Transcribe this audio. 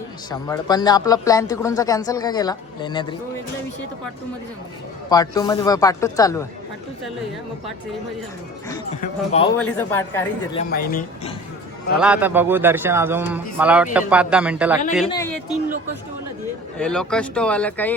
100. पण आपला plan तिकडूनचा cancel का केला लेण्याद्री? तो वेगळा विषय, तो पार्ट 2 मध्ये सांगू. पार्ट 2 मध्ये, पार्ट 2च चालू आहे. पार्ट 2 चालू आहे, मग पार्ट 3 मध्ये सांगू. बाहुबलीचं पाठ कारी घेतल्या माईनी. चला आता बघू दर्शन, अजून मला वाटतं 5-10 मिनिटं लागतील. याला घे ना, हे तीन लोक स्टोला दे. हे लोकस्टोवाला काही.